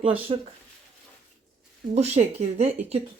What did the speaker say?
Yaklaşık bu şekilde iki